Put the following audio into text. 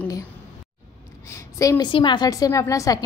Same इसी method से मैं अपना सेकंड।